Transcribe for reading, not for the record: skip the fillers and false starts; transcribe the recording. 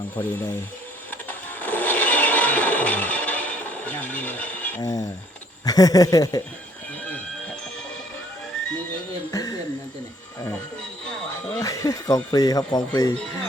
พอดีเลย งามดีเลย มี AM FM นั่นตัวนี้ ของฟรีครับ ของฟรี